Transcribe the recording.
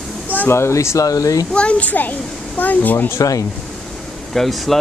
Slowly, slowly. One train. One train. One train. Go slow.